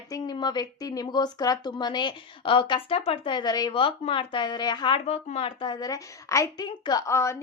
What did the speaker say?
Think ನಿಮ್ಮ ವ್ಯಕ್ತಿ ನಿಮಗೋಸ್ಕರ ತುಂಬಾನೇ ಕಷ್ಟ ಪಡ್ತಾ ಇದ್ದಾರೆ, ವರ್ಕ್ ಮಾಡ್ತಾ ಇದ್ದಾರೆ, ಹಾರ್ಡ್ ವರ್ಕ್ ಮಾಡ್ತಾ ಇದ್ದಾರೆ. I think.